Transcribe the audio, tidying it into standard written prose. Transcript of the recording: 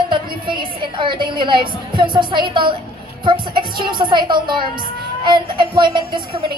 That we face in our daily lives from extreme societal norms and employment discrimination.